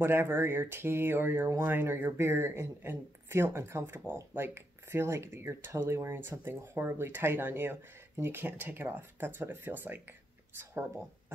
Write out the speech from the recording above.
Whatever, your tea or your wine or your beer, and feel uncomfortable. Like, feel like you're totally wearing something horribly tight on you and you can't take it off. That's what it feels like. It's horrible.